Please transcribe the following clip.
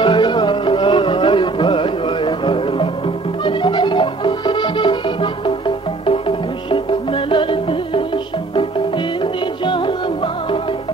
Vay vay vay vay. Üşütmeler düşüp indi canıma.